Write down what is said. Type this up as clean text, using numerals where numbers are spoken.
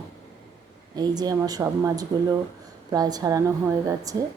এই যে আমার সব মাছগুলো প্রায় ছাড়ানো হয়ে গেছে।